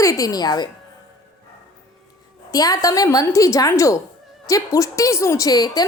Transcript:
રીતિની આવે. ત્યાં તમે મનથી જાણજો જે પુષ્ટિ શું છે. તેનું.